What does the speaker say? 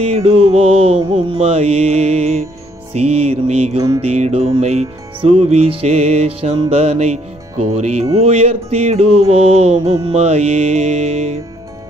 உயர்த்திடுவோம் உம்மையே. சீர்மிகுந்திடுமை சுவிசேஷந்தனை கூறி உயர்த்திடுவோம் உம்மையே.